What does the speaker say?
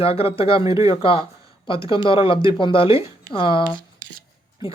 జాగ్రత్తగా మీరు ఈ యొక్క పథకం ద్వారా లబ్ధి పొందాలి.